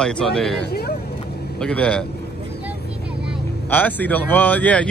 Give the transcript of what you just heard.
Lights on there. Look at that. I see the, well, yeah.